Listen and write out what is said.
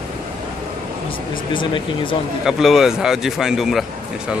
He's busy making his own video. Couple of words, how did you find Umrah, inshallah?